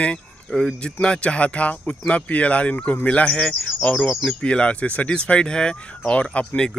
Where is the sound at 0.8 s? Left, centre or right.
Centre.